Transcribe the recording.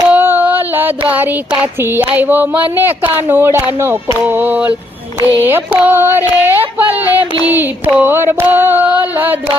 બોલ, દ્વારિકાથી આવ્યો મને કાનુડાનો call. A for Apple ને બી ફોર બોલ.